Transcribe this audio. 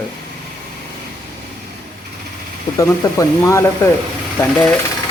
കുട്ടമത്ത് പൊന്മാലത്ത് തന്റെ